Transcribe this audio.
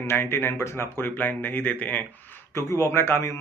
99% आपको रिप्लाई नहीं देते हैं, क्योंकि वो अपना काम।